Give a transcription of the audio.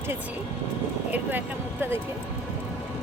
উঠেছি এরকম একটা মুখটা দেখে।